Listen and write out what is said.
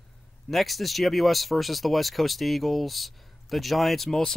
Next is GWS versus the West Coast Eagles. The Giants most